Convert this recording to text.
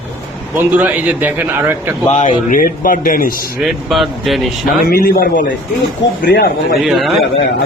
বন্ধুরা, এই যে দেখেন আরো একটা ভাই, red bar Danish. Red bar Danish. মানে মিলিবার বলে, এগুলো খুব রেয়ার। Rare, হ্যাঁ?